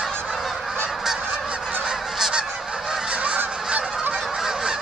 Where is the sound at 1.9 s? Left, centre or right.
Centre.